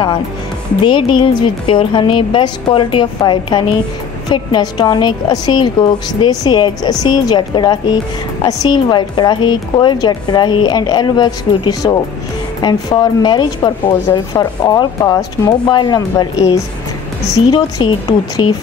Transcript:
They deals with pure honey, best quality of white honey, fitness tonic, Aseel Cooks, Desi eggs, Aseel Jet Kadahi, Aseel White Kadahi, Koel Jet Kadahi and Aloex Beauty Soap. And for marriage proposal for all cost, mobile number is 0323.